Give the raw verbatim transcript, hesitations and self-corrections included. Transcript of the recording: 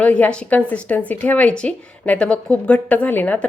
ही अशी कन्सिस्टन्सी ठेवायची, नाही तर मग खूप घट्ट झाली ना तर.